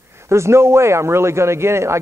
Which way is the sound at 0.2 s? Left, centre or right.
Right.